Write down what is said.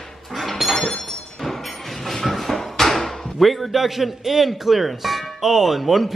Weight reduction and clearance, all in one piece.